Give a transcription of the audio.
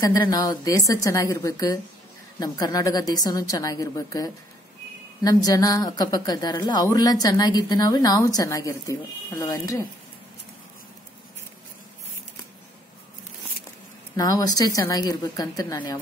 ಯಾಕಂದ್ರೆ ನಾವು ದೇಶ ಚೆನ್ನಾಗಿರ್ಬೇಕು, ನಮ್ಮ ಕರ್ನಾಟಕ ದೇಶನೂ ಚೆನ್ನಾಗಿರ್ಬೇಕು, ನಮ್ ಜನ ಅಕ್ಕಪಕ್ಕ ಇದ್ದಾರಲ್ಲ ಅವ್ರೆಲ್ಲ ಚೆನ್ನಾಗಿದ್ದು ನಾವು ಚೆನ್ನಾಗಿರ್ತೀವಿ ಅಲ್ವೇನ್ರಿ? ನಾವು ಅಷ್ಟೇ ಚೆನ್ನಾಗಿರ್ಬೇಕಂತ ನಾನು.